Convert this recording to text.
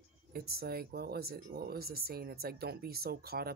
It's like, what was it? What was the saying? It's like, don't be so caught up.